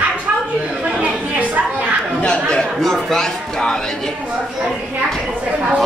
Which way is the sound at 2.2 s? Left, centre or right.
Centre.